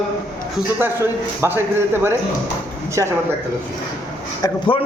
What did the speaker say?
সুস্থতার সহিত বাসায় ফিরে যেতে পারে, সে আশাবাদ ব্যক্ত করছি। একটু ফোন।